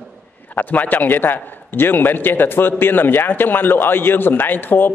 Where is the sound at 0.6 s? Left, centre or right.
Left.